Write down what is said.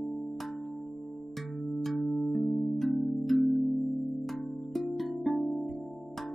(no speech)